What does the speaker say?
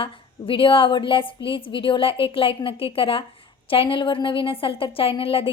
Video आवडल्यास please व्हिडिओला एक लाईक नक्की करा. चॅनलवर नवीन असाल तर चॅनलला.